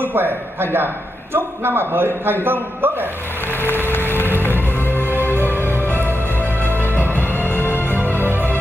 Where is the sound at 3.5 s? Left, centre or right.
Left.